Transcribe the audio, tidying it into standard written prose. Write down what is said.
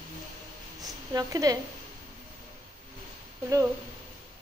ରଖିଦେ। Hello.